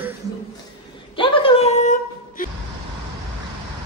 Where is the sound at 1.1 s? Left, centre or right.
Centre.